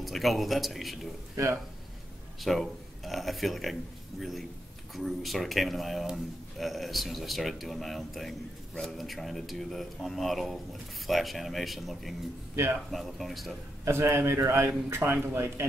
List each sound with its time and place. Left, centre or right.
0.0 s a man's voice: centre
1.3 s speech: right
2.4 s a man's voice: centre
13.8 s a man's voice: right